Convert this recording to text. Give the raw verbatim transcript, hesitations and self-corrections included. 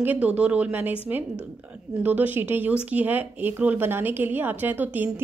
दो दो रोल मैंने इसमें दो दो शीटें यूज़ की है एक रोल बनाने के लिए। आप चाहें तो तीन।